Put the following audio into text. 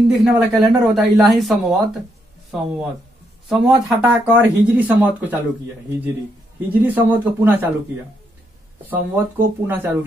देखने वाला कैलेंडर होता है इलाही संवत, संवत हटाकर हिजरी संवत को चालू किया, हिजरी संवत को पुनः चालू किया, संवत को पुनः चालू।